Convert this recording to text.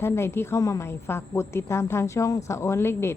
ท่านใดที่เข้ามาใหม่ฝากกดติดตามทางช่องสะออนเลขเด็ด